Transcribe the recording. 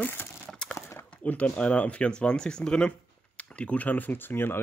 Und dann einer am 24. drin. Die Gutscheine funktionieren alle.